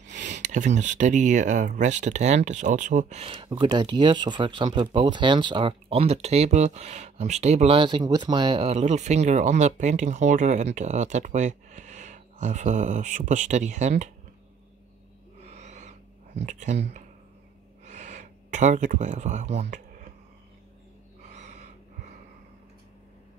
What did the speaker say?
Having a steady rested hand is also a good idea. So for example, both hands are on the table. I'm stabilizing with my little finger on the painting holder, and that way I have a super steady hand and can target wherever I want.